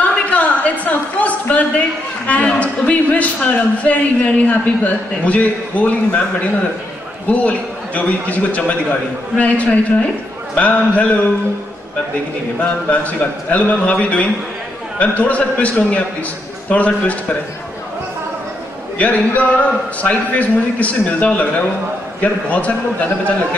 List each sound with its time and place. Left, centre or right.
0.0 s a sound: left
2.2 s a man's voice: left
7.2 s a man's voice: left
12.5 s a man's voice: left
18.9 s a man's voice: left